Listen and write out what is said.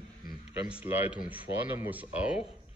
Bremsleitung vorne muss auch.